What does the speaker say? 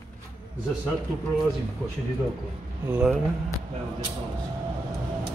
Za sad tu prolazimo, ko će da ide okolo. Evo gde prolazimo.